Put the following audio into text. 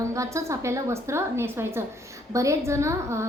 रंगाचंच आपल्याला वस्त्र नेसवायचं. बरेच जण.